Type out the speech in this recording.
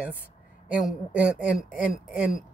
In.